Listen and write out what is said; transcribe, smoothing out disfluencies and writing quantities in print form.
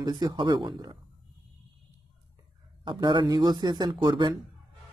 বেশি হবে বন্ধুরা। আপনারা নেগোসিয়েশন করবেন।